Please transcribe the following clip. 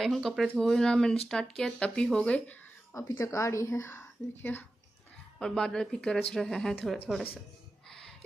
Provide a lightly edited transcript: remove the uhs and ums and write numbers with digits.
हूँ कपड़े धोना मैंने स्टार्ट किया तभी हो गई, अभी तक आ रही है देखिए। और बादल भी गरज रहे हैं थोड़े थोड़े से।